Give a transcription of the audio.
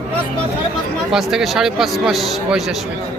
5 থেকে 5.5 মাস বয়স আসবে।